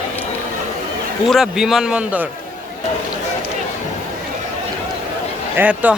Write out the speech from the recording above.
পুরা বিমানবন্দর এত।